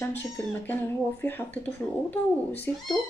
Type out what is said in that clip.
في المكان اللي هو فيه، حطيته في الأوضة وسيبته.